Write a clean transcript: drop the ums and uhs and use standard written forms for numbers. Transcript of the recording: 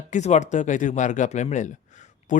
नक्कीच वाटतं काहीतरी मार्ग आपल्याला मिळेल.